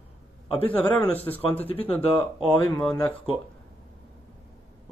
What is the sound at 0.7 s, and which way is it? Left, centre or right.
Speech, centre.